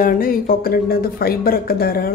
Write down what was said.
ഈ കോക്കനട്ടിനകത്ത് ഫൈബറൊക്കെ ധാരാളം.